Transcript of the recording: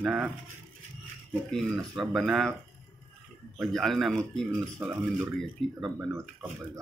Muqimis rabbana waj'alna muqimis shalah min dzurriyyati rabbana wa taqabbal.